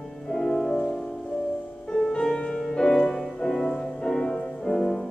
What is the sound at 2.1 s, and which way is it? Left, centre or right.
Music, centre.